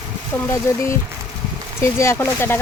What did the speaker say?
তোমরা যদি যে যে এখনও।